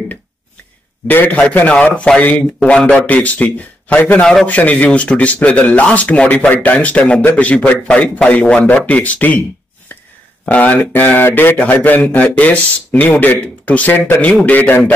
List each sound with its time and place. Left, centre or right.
1.0 s a man's voice: left
4.2 s speech: centre
4.5 s speech: centre
10.4 s a man's voice: centre